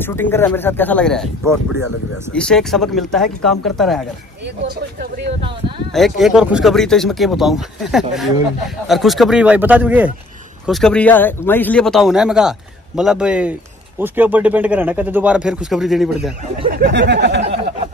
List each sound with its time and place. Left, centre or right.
0.0 s speech: centre
2.3 s speech: centre
5.9 s speech: centre
16.7 s speech: right